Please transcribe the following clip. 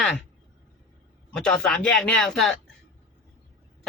มาจอดสามแยกเนี่ยถ้า